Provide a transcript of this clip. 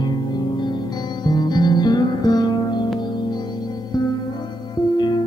(no speech)